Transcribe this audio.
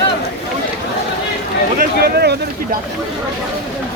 ওদের কি?